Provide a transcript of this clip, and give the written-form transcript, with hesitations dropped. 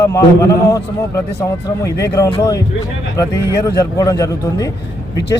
మా వన మహోత్సవం ప్రతి సంవత్సరము ఇదే గ్రౌండ్లో ప్రతి ఇయర్ జరుపుకోవడం జరుగుతుంది. విచ్చేసిన.